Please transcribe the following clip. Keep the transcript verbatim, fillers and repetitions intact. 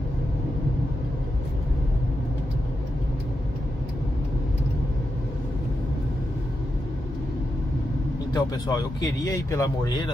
Então, pessoal, eu queria ir pela Moreira.